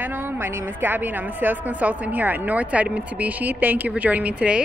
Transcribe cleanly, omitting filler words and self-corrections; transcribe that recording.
My name is Gabby and I'm a sales consultant here at Northside Mitsubishi. Thank you for joining me today.